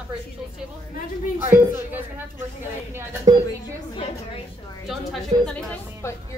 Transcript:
Operations table. Imagine being All right, so you guys are gonna have to work together. Can you identify the pancreas? Don't touch it with anything, but you're